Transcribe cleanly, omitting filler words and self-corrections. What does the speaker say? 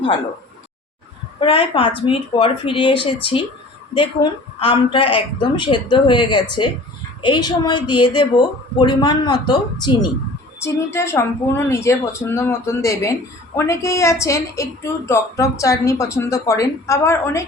ভালো। প্রায় 5 মিনিট পর ফিরে এসেছি। দেখুন, আমটা একদম সেদ্ধ হয়ে গেছে। এই সময় দিয়ে দেব পরিমাণ মতো চিনি। চিনিটা সম্পূর্ণ নিজের পছন্দ মতন দেবেন। অনেকেই আছেন একটু টক টক চাটনি পছন্দ করেন, আবার অনেক।